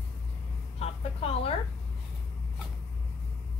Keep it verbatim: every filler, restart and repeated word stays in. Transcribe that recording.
Pop the collar.